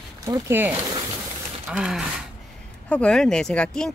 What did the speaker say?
이렇게 흙을 네, 제가 낀.